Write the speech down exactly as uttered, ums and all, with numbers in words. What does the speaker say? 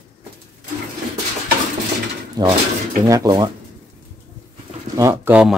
Rồi, cứng ngắc luôn á. Đó, cơm mà.